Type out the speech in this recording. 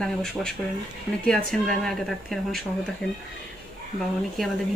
গ্রামে বসবাস করেন। অনেকেই আছেন গ্রামে আগে থাকতেন, এখন শহরে থাকেন, বা অনেকেই আমাদের।